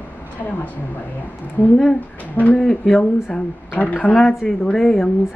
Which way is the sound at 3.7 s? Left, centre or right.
Left.